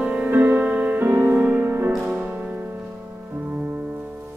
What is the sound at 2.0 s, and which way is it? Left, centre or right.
Music, centre.